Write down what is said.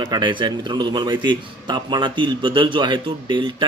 काढायचा आहे. आणि मित्रांनो, तुम्हाला माहिती आहे, तापमानातील बदल जो आहे तो डेल्टा.